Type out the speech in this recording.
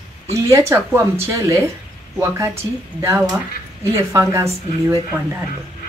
Iliacha kuwa mchele wakati dawa ile fungus iliwekwa ndani.